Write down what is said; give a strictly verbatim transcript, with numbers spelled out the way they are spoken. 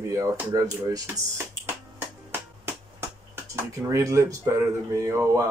B L, congratulations. You can read lips better than me. Oh wow.